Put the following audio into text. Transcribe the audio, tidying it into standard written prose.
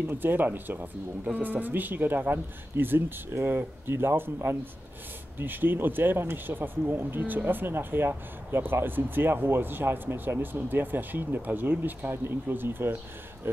Uns selber nicht zur Verfügung. Das ist das Wichtige daran. Die laufen an, die stehen uns selber nicht zur Verfügung, um die zu öffnen nachher. Da sind sehr hohe Sicherheitsmechanismen und sehr verschiedene Persönlichkeiten, inklusive